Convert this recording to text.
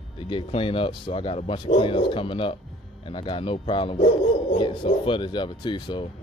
to get cleanups. So I got a bunch of cleanups coming up, and I got no problem with getting some footage of it too. So